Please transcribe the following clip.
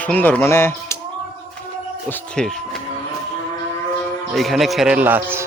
সুন্দর, মানে অস্থির। এইখানে খেরের লাচ।